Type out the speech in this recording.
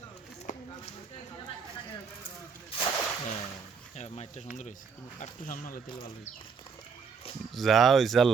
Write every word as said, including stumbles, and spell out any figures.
হ্যাঁ হ্যাঁ, মাইকটা সুন্দর হয়েছে, কিন্তু একটু সামনে দিলে ভালো হইতো। যা হয়েছে।